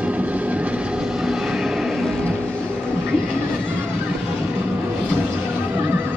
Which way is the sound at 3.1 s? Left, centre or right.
Right.